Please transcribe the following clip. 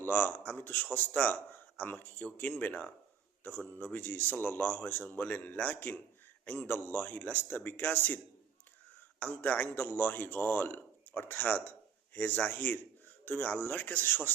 আমি তো সস্তা, আমাকে কেউ কিনবে না। তখন নবীজি সাল্লাল্লাহু আলাইহি ওয়াসাল্লাম বলেন, লাকিন ইনদাল্লাহি লাস্তা বিকাসিদ আনতা ইনদাল্লাহি গল। অর্থাৎ হে জাহির, তুমি আল্লাহর কাছে সস্তা।